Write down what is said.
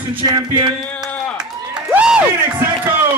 Champion, Phoenix Echo.